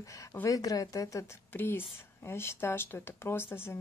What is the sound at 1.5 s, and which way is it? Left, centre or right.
Speech, left.